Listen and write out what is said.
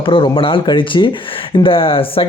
அப்புறம் ரொம்ப நாள் கழித்து இந்த.